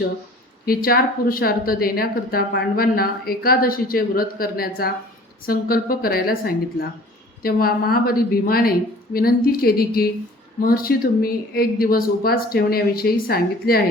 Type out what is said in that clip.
हे चार पुरुषार्थ देण्याकरता पांडवांना एकादशीचे व्रत करण्याचा संकल्प करायला सांगितला. तेव्हा महाबली भीमाने विनंती केली की, महर्षी, तुम्ही एक दिवस उपास ठेवण्याविषयी सांगितले आहे.